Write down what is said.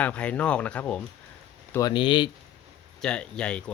างภายนอกนะครับผม ตัวนี้ จะใหญ่กว่า